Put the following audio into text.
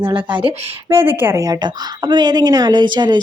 എന്നുള്ള കാര്യം വേദയ്ക്ക് അറിയാം കേട്ടോ. അപ്പോൾ വേദ ഇങ്ങനെ ആലോചിച്ച് ആലോചിച്ച്.